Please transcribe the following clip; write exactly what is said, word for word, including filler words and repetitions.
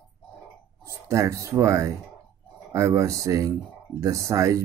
That's why I was saying the size.